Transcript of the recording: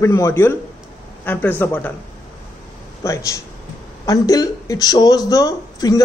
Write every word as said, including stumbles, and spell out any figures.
Module and press the button, right, until it shows the finger.